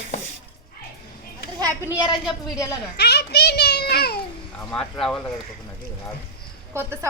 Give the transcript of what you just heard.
అందరికి happy new year అని చెప్పు వీడియోలో. ఆ మాట రావాలి కదా పాపం, నాకు రాదు. కొత్త.